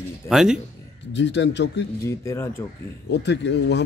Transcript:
हाँ जी। G10 चौकी। G13 चौकी। ਉੱਥੇ वहाँ।